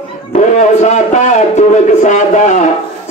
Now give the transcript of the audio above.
Boro sada, turek sada.